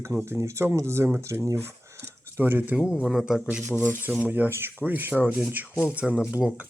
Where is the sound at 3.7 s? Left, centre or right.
Left.